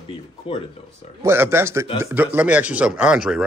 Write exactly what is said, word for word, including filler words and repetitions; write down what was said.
Be recorded though, sir. Well, if that's the, that's, th- that's let me ask you something, Andre, right?